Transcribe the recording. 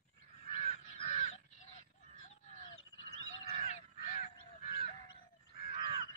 (no speech)